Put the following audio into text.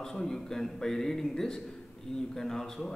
Also you can, by reading this, you can also